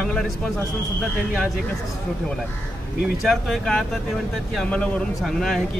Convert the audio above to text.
चांगला रिस्पॉन्स असून सुद्धा त्यांनी आज एकच शो ठेवला आहे. मी विचारतोय का, आता ते म्हणतात की आम्हाला वरून सांगणं आहे की.